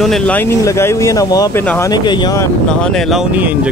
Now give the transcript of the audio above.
उन्होंने लाइनिंग लगाई हुई है ना वहाँ पे नहाने के, यहाँ नहाने अलाउ नहीं है इन।